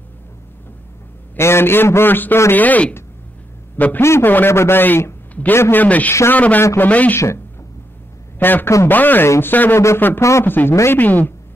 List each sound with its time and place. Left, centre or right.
1.4 s a man's voice: left
4.5 s a man's voice: left
5.9 s speech: left
8.4 s a man's voice: left
10.7 s speech: left
11.0 s speech: left